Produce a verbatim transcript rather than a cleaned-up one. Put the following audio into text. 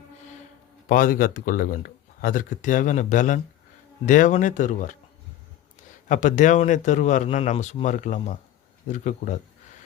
பாதுகாத்து கொள்ள வேண்டும். அதற்கு தேவையான பலன் தேவனே தருவார். அப்போ தேவனே தருவார்னா நம்ம சும்மா இருக்கலாமா? இருக்கக்கூடாது.